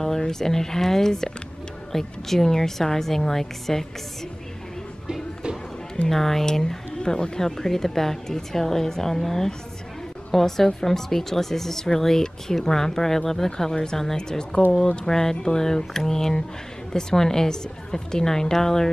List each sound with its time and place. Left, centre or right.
0.3 s speech: centre
6.0 s speech: centre; by 7.3 s left
7.3 s speech: centre
14.1 s a woman's voice: left